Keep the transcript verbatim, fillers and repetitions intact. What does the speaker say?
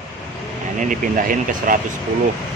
Nah, ini dipindahin ke seratus sepuluh.